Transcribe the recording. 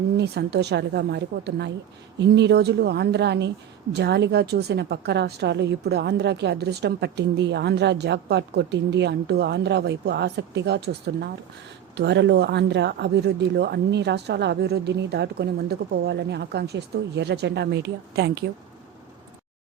అన్ని సంతోషాలుగా మారిపోతున్నాయి. ఇన్ని రోజులు ఆంధ్రాని జాలిగా చూసిన పక్క రాష్ట్రాలు ఇప్పుడు ఆంధ్రాకి అదృష్టం పట్టింది, ఆంధ్ర జాక్పాట్ కొట్టింది అంటూ ఆంధ్ర వైపు ఆసక్తిగా చూస్తున్నారు. త్వరలో ఆంధ్ర అభివృద్ధిలో అన్ని రాష్ట్రాల అభివృద్ధిని దాటుకొని ముందుకు పోవాలని ఆకాంక్షిస్తూ ఎర్రజెండా media. Thank you.